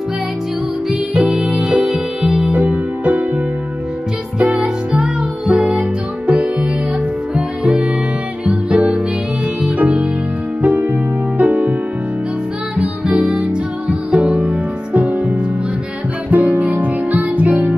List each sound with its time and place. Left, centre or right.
1.1 s music: right
1.9 s music: centre
2.5 s music: right
4.4 s music: right
12.7 s music: right